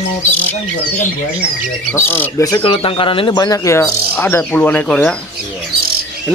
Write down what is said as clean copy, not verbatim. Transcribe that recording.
Mau ternakan berarti kan banyak biasanya. Biasanya kalau tangkaran ini banyak ya, ada puluhan ekor ya. Iya. Ini.